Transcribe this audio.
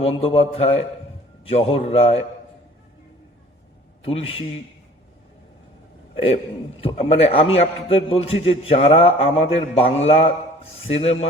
বন্দ্যোপাধ্যায়, জহর রায়, তুলসী, মানে আমি আপনাদের বলছি যে যারা আমাদের বাংলা সিনেমা।